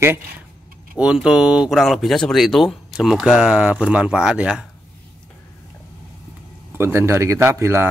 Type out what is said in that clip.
Oke, untuk kurang lebihnya seperti itu. Semoga bermanfaat ya konten dari kita. Bila